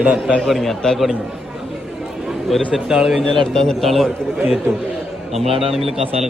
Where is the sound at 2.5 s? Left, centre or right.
Centre.